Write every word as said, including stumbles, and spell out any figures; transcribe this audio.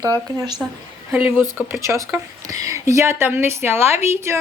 Да, конечно, голливудская прическа. Я там не сняла видео.